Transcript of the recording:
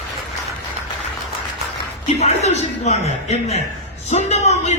இப்ப அடுத்த விஷயத்துக்கு வாங்க. என்ன, சொந்தமா?